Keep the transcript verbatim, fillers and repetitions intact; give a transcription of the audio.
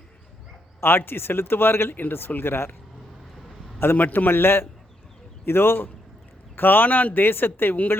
ஆட்சி செலுத்துவார்கள் என்று சொல்கிறார். அது மட்டுமல்ல, இதோ கானான் தேசத்தை உங்களுக்கு.